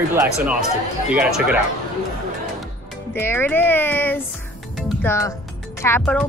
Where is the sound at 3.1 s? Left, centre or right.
Centre.